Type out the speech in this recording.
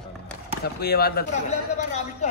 सबको ये बात।